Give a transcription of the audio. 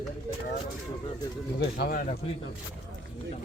সাবানটা খুলি।